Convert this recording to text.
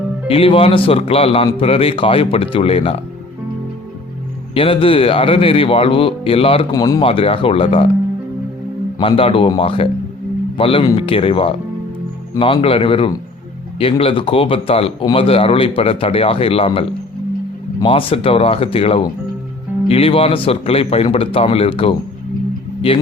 இழிவான சொற்களால் நான் பிறரை காயப்படுத்தியுள்ளேனா? எனது அறநெறி வாழ்வு எல்லாருக்கும் முன்மாதிரியாக உள்ளதா? மன்றாடுவோமாக. வல்லமை மிக்க இறைவா, நாங்கள் அனைவரும் எங்களது கோபத்தால் உமது அருளை பெற தடையாக இல்லாமல் மாசற்றவராக திகழவும், இழிவான சொற்களை பயன்படுத்தாமல் இருக்கவும்.